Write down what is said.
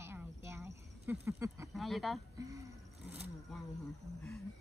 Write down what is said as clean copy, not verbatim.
Ai trai? Ai vậy ta? Ai trai hả?